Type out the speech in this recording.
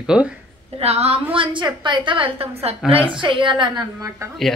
రాము అని చెప్పి అయితే వెళ్తాం, సర్ప్రైజ్ చేయాలని అనమాట.